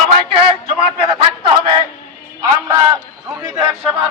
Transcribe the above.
সবাইকে জমাট বেঁধে থাকতে হবে। আমরা রোগীদের সেবার।